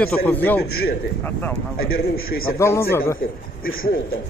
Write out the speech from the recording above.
Только взял. Бюджеты, Отдал назад. Отдал Обернувшиеся в конце назад, да? концов дефолтом.